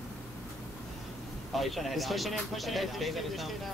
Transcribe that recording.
Oh, he's trying to head down. He's pushing in, pushing in. There's two now.